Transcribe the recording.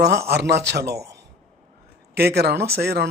Arunachalam. கேட்குறானோ செய்கிறானோ.